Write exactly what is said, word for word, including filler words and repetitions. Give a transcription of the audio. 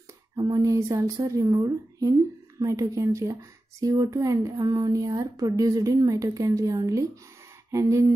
Ammonia is also removed in mitochondria. C O two and ammonia are produced in mitochondria only, and in